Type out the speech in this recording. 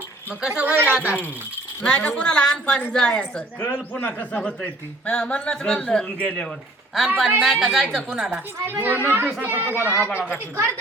मग कसं होईल आता? नाही का कुणाला अन्न पाणी जायचं? कळल पुन्हा कसं होतंय ती. हा, म्हणूनच म्हणलं. घर सोडून गेल्यावर. अन्न पाणी नाही का जायचं कुणाला? 2च दिवसाचा तुम्हाला हा बाळा दाखवतो.